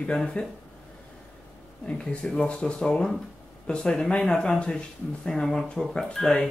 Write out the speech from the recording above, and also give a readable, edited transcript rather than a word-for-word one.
Benefit in case it's lost or stolen. But say the main advantage and the thing I want to talk about today